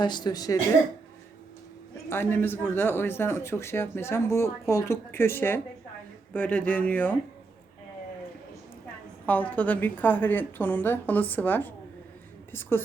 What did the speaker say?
Taş döşedi. Annemiz burada. O yüzden çok şey yapmayacağım. Bu koltuk köşe böyle dönüyor. Altta da bir kahverengi tonunda halısı var. Piskos.